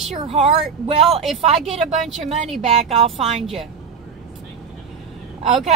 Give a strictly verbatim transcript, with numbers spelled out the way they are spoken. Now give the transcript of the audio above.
Your heart. Well, if I get a bunch of money back, I'll find you. Okay.